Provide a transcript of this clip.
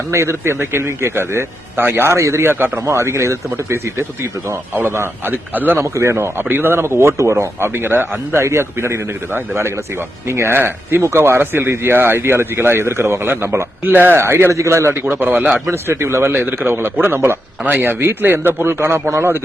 தன்னை எதிர்த்து எந்த கேள்வியும் கேட்காது. தான் யாரை எதிரியா காட்டுறோமோ அவங்களை எதிர்த்து மட்டும் பேசிட்டு சுத்திக்கிட்டு இருக்கோம், அவ்வளவுதான். அதுதான் நமக்கு வேணும், அப்படி இருந்தா நமக்கு ஓட்டு வரும் அப்படிங்கிற அந்த ஐடியாக்கு பின்னாடி நின்னுகிட்டு தான் இந்த வேலைகளை செய்வாங்க. நீங்க திமுக அரசியல் ரீதியா ஐடியாலஜிக்கலா எதிர்க்கிறவங்கள நம்பலாம், இல்ல ஐடியாலஜிக்கலா இல்லாட்டி கூட பரவாயில்ல, அட்மினிஸ்ட்ரேட்டிவ் லெவல்ல எதிர்க்கிறவங்கள கூட நம்பலாம். ஆனா என் வீட்டுல எந்த பொருள் காணாம போனாலும் அதுக்கு